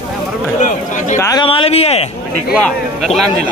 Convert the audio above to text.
कहाँ का माल भी है? ढिकवा, रतलाम जिला।